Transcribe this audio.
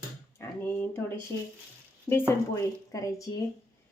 आणि थोडीशी बेसन पोळी करायची आहे.